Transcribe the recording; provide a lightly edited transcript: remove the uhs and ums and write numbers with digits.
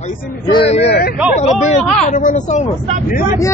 You see me? Yeah. Go, go in hot. Trying to run us over. Stop. Yeah.